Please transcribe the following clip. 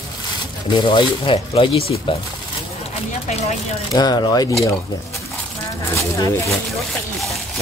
อันนี้ร้อยเท่าไหร่120อ่ะ อันนี้ไป100เดียวเลย 100เดียวเนี่ย มา เยอะๆ ลดไปอีกอ่ะ